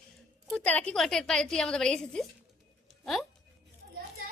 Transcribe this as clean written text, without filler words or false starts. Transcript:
কুত্তারা কি করে টের পায় তুই আমাদের বাড়ি এসেছিস? হ্যাঁ।